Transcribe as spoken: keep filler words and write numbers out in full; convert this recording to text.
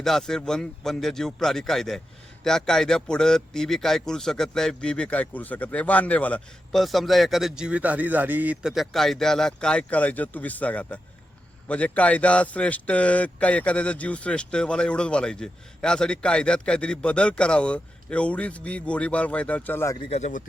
असेल वन वन्यजीव प्राणी कायदा आहे, त्या कायद्यापुढं ती बी काय करू शकत नाही, बी बी काय करू शकत नाही, मान्य मला. पण समजा एखाद्या जीवितहानी झाली तर त्या कायद्याला काय करायचं तुम्हीच सांगा आता. म्हणजे कायदा श्रेष्ठ का एखाद्याचा जीव श्रेष्ठ, मला एवढंच बोलायचे. यासाठी कायद्यात काहीतरी बदल करावं एवढीच मी गोळीबार मैदानच्या नागरिकाच्या वतीने.